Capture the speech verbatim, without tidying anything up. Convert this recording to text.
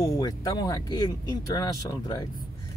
Estamos aquí en International Drive.